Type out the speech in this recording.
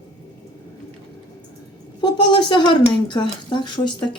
Попалася гарненька, так щось таке.